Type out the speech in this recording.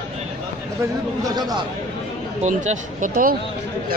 50 কত?